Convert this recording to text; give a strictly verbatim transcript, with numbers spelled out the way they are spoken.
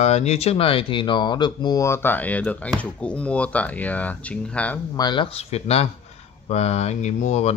À, như chiếc này thì nó được mua tại, được anh chủ cũ mua tại uh, chính hãng Milux Việt Nam, và anh ấy mua vào.